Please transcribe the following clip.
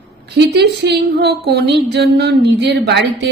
ক্ষিতি সিংহ কনির জন্য নিজের বাড়িতে।